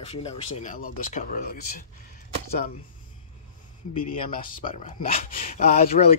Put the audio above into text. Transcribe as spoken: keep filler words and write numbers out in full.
If you've never seen it, I love this cover. Like it's, it's um B D M S Spider-Man. No, uh, it's really